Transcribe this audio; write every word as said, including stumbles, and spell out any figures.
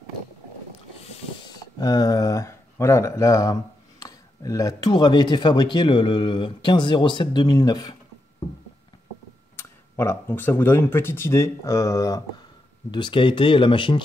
Euh, voilà, la, la tour avait été fabriquée le, le quinze zéro sept deux mille neuf. Voilà, donc ça vous donne une petite idée euh, de ce qu'a été la machine.